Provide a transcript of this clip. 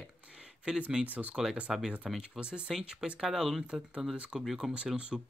Felizmente, seus colegas sabem exatamente o que você sente, pois cada aluno está tentando descobrir como ser um super.